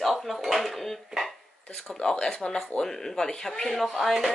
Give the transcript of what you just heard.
Auch nach unten. Das kommt auch erstmal nach unten, weil ich habe hier noch eine.